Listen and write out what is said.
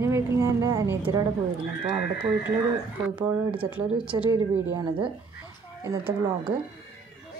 വീട്ടിൽ ഞാൻ എന്റെ അനിയത്തിയുടെ പോയിരുന്നു. അപ്പോൾ അവിടെ പോയപ്പോൾ എടുത്തിട്ടുള്ളൊരു ചെറിയൊരു വീഡിയോ ആണിത്, ഇന്നത്തെ വ്ളോഗ്.